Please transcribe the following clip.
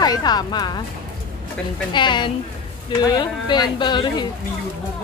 ครถามหา เป็น แอนหรือเบนเบอร์รี่ มียูทูบ